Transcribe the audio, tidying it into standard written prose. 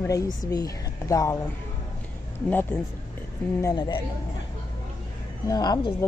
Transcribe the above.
They used to be $1. Nothing's, none of that no more. No, I'm just looking.